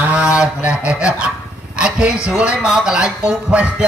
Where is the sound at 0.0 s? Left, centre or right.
Centre.